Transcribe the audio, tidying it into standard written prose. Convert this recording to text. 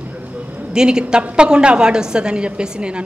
దీనికి తప్పకుండా అవార్డు వస్తుందని చెప్పేసి నేను.